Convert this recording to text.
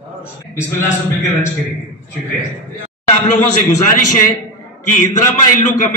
बिस्मिल्लाह सब मिलकर लंच करेंगे। शुक्रिया। आप लोगों से गुजारिश है कि इंदिरम्मा इल्लू।